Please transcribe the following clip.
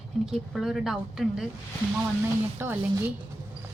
എനിക്ക് ഇപ്പോഴും ഒരു ഡൗട്ടുണ്ട്, ഉമ്മ വന്നു കഴിഞ്ഞിട്ടോ അല്ലെങ്കിൽ.